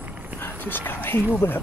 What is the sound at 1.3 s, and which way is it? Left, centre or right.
Speech, left.